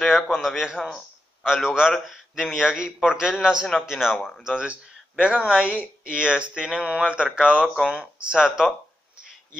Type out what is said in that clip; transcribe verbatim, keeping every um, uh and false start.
Cuando viajan al lugar de Miyagi, porque él nace en Okinawa. Entonces viajan ahí y es, tienen un altercado con Sato.